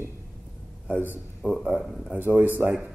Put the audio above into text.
I was always like.